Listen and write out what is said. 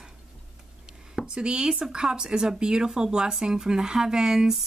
So the Ace of Cups is a beautiful blessing from the heavens.